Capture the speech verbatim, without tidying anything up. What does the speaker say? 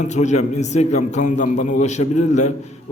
Hocam Instagram kanalından bana ulaşabilirler.